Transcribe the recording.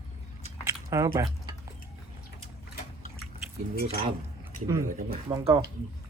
เอาไป กินหมูสามกินเลยทั้งหมด มองเก้า